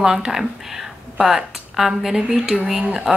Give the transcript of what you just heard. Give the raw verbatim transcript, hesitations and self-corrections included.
Long time, but I'm gonna be doing a